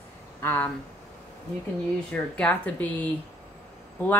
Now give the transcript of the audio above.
You can use your Got2b Black.